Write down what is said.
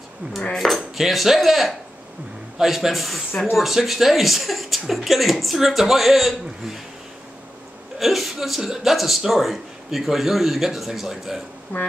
Right. Can't say that. I spent 4 or 6 days getting it through to my head. That's a story, because you don't usually get to things like that. Right.